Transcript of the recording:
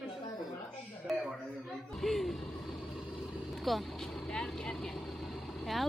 ಯಾವ.